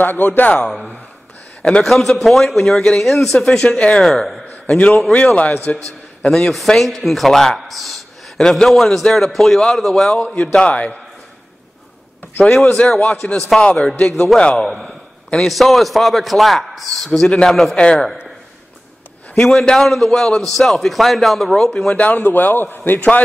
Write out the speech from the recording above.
Not go down. And there comes a point when you're getting insufficient air and you don't realize it, and then you faint and collapse. And if no one is there to pull you out of the well, you die. So he was there watching his father dig the well, and he saw his father collapse because he didn't have enough air. He went down in the well himself. He climbed down the rope, he went down in the well, and he tried